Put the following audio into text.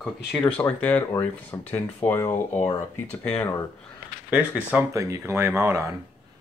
Cookie sheet or something like that, or even some tin foil or a pizza pan, or basically something you can lay them out on.